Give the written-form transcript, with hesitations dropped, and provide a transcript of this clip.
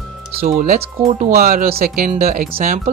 So let's go to our second example.